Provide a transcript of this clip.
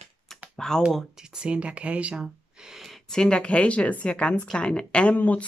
Wow, die 10 der Kelche. 10 der Kelche ist ja ganz klar eine